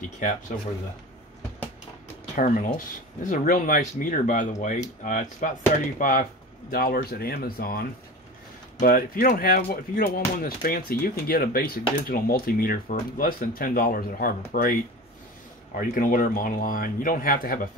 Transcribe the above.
Caps over the terminals. This is a real nice meter, by the way. It's about $35 at Amazon. But if you don't want one that's fancy, you can get a basic digital multimeter for less than $10 at Harbor Freight, or you can order them online. You don't have to have a